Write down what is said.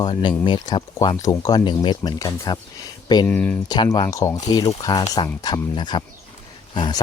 1 เมตรครับ ความสูงก็ 1 เมตรเหมือนกันครับ เป็นชั้นวางของที่ลูกค้าสั่งทำนะครับ